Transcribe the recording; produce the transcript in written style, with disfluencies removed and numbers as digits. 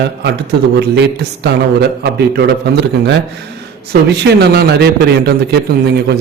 அடுத்தது ஒரு லேட்டஸ்டான ஒரு அப்டேட்டோட வந்திருக்குங்க. ஸோ விஷயம் என்னன்னா, நிறைய பேர் என்கிட்ட வந்து கேட்டிருந்தீங்க, கொஞ்சம்.